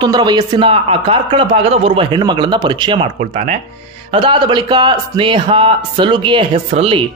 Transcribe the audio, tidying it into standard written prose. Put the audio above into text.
ವಯಸ್ಸಿನ ಆ ಕಾರ್ಕಳ ಭಾಗದ ಓರ್ವ ಹೆಣ್ಮಗಳನ್ನ ಪರಿಚಯ ಮಾಡ್ಕೊಳ್ತಾನೆ. ಅದಾದ ಬಳಿಕ ಸ್ನೇಹ ಸಲುಗೆಯ ಹೆಸರಲ್ಲಿ